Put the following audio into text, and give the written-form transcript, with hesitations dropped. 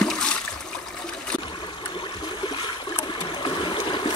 (no speech)